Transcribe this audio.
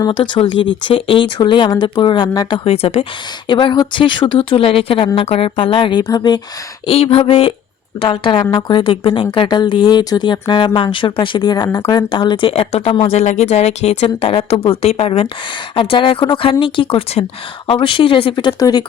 মতো ঝোল দিয়ে দিচ্ছে। এই ঝোলেই আমাদের পুরো রান্নাটা হয়ে যাবে। এবার হচ্ছে শুধু চুলায় রেখে রান্না করার পালা। আর এইভাবে এইভাবে ডালটা রান্না করে দেখবেন, অ্যাঙ্কার ডাল দিয়ে যদি আপনারা মাংসর পাশে দিয়ে রান্না করেন তাহলে যে এতটা মজা লাগে, যারা খেয়েছেন তারা তো বলতেই পারবেন। আর যারা এখনও খাননি কি করছেন, অবশ্যই রেসিপিটা তৈরি।